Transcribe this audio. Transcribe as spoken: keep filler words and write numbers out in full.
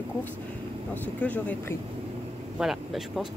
Courses dans ce que j'aurais pris. Voilà, bah, je pense.